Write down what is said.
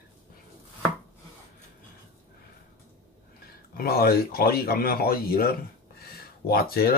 咁我哋可以咁樣可以啦，或者咧。